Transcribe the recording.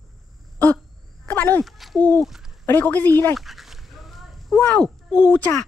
Các bạn ơi, ở đây có cái gì này? Wow, u chà.